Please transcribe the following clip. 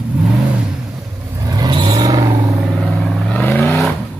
(no speech)